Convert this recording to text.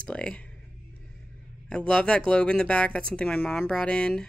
Display. I love that globe in the back. That's something my mom brought in.